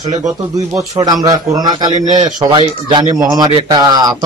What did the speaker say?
আসলে গত 2 বছর আমরা করোনাকালীনে সবাই জানি মহামারী একটা।